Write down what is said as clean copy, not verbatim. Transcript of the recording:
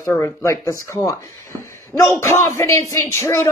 Through like this no confidence in Trudeau.